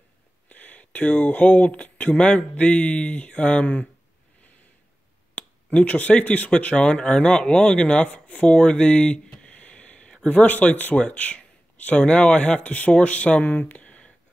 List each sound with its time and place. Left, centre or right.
0.5 s speech: left
5.3 s speech: left